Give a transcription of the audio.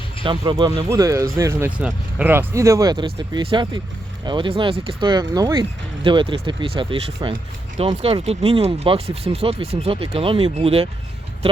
Там проблем не буде, знижена ціна. Раз. І ДВ 350. От я знаю, скільки стоїть новий ДВ 350 і Шифенг, то вам скажу, тут мінімум баксів 700-800 економії буде.